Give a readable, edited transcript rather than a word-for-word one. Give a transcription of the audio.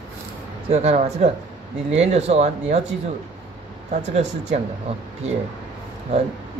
这个看到吗？这个你连的时候啊，你要记住，它这个是这样的哦，撇横。